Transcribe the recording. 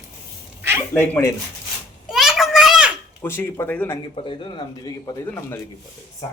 Like ಮಾಡಿ ಏನು. ಖುಷಿಗೆ 25, ನಂಗೆ 25, ನಮ್ಮ ದಿವಿಗೆ 25, ನಮ್ಮ ನವಿಗೆ 25. ಸಾಕು.